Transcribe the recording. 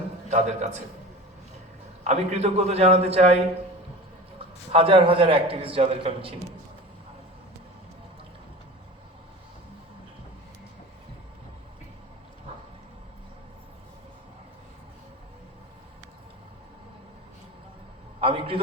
তাদের কাছে। আমি কৃতজ্ঞতা জানাতে চাই হাজার হাজার অ্যাক্টিভিস্ট যাদেরকে আমি চিনি। আমি।